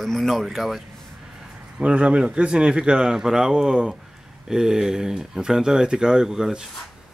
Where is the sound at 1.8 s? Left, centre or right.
Right; by 6.5 s centre.